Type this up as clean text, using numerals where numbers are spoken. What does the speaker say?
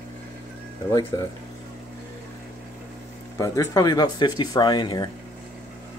I like that. But there's probably about 50 fry in here.